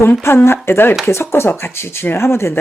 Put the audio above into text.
본판에다가 이렇게 섞어서 같이 진행을 하면 된다.